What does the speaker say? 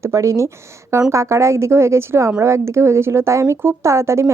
পারিনি, কারণ কাকারা একদিকে হয়ে গেছিলো, আমরাও একদিকে হয়ে গেছিলো। তাই আমি খুব তাড়াতাড়ি।